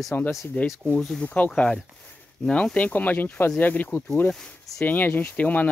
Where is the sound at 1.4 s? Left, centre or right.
Centre.